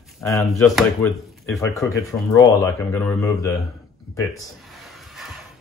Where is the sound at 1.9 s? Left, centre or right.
Centre.